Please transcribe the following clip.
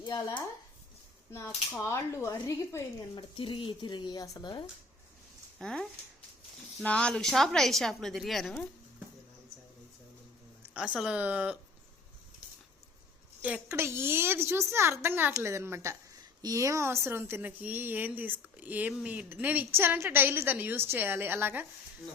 ఇవాళ నా కాళ్ళు అరిగిపోయినాయి అనమాట తిరిగి తిరిగి. అసలు 4 షాపులు 5 షాపులు తిరిగాను. అసలు ఎక్కడ ఏది చూసినా అర్థం కావట్లేదు అనమాట. ఏం అవసరం తినకి, ఏం తీసుకో, ఏం నేను ఇచ్చానంటే డైలీ దాన్ని యూజ్ చేయాలి అలాగా.